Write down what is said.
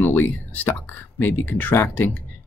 Stuck, maybe contracting.